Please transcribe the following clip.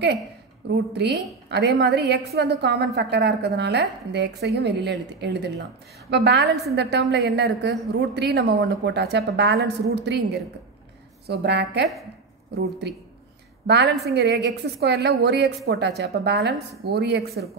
Okay, √3. அதே மாதிரி X வந்து காமன் ஃபேக்டராக இருக்கிறதுனால இந்த எக்ஸையும் வெளியில் எழுதிடலாம். அப்போ பேலன்ஸ் இந்த டேர்மில் என்ன இருக்குது? √3 நம்ம ஒன்று போட்டாச்சு. அப்போ பேலன்ஸ் √3 இங்கே இருக்குது. So bracket √3. Balance இங்கே எக்ஸ் ஸ்கொயரில் ஒரு எக்ஸ் போட்டாச்சு. அப்போ பேலன்ஸ் ஒரு எக்ஸ் இருக்கும்.